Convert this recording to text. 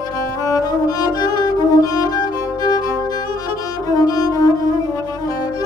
(no speech)